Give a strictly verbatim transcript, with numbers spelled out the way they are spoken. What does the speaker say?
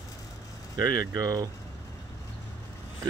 There you go. Good.